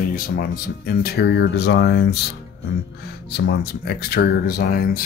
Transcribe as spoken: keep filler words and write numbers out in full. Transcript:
I use some on some interior designs and some on some exterior designs.